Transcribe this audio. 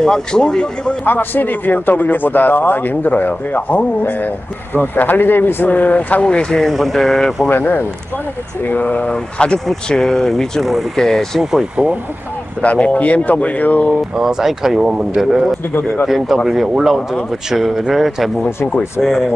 확실히 BMW보다 조작이 힘들어요. 네, 아우, 네. 네, 할리 데이비슨 타고 계신 분들 보면은 지금 가죽 부츠 위주로 이렇게 신고 있고, 그 다음에 BMW 사이카 요원분들은 BMW 올라운드 부츠를 대부분 신고 있습니다. 네.